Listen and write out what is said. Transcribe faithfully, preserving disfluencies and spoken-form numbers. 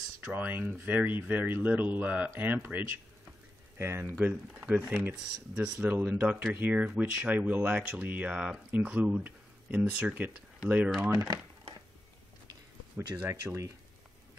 Drawing very, very little uh, amperage. And good, good thing it's this little inductor here, which I will actually uh, include in the circuit later on, which is actually